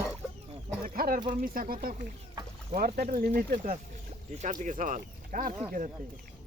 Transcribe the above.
খারার পর মিশা কথা ঘর তো একটা লিমিটেড আছে। কি কার্তিকের সওয়াল? কার্তিকের হাতে।